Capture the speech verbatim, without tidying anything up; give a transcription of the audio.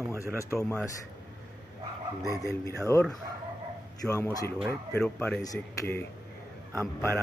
Vamos a hacer las tomas desde el mirador. Yo amo Siloé, pero parece que han parado.